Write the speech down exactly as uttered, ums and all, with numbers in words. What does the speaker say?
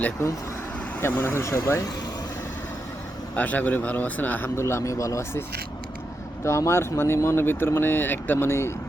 আলাইকুম, কেমন আছেন সবাই? আশা করি ভালো আছেন। আলহামদুলিল্লাহ, আমিও ভালো আছি। তো আমার মানে মনের ভিতর মানে একটা মানে।